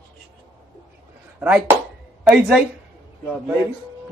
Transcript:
Right. AJ. Ja, ladies.